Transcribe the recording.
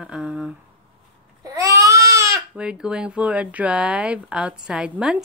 We're going for a drive outside Manchester.